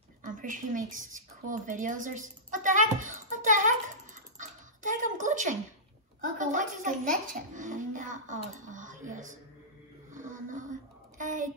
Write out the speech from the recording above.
I'm pretty sure he makes cool videos or what the heck? What the heck? What the heck? I'm glitching. Okay, what's glitching? Yeah, oh, yes. Oh no. Hey.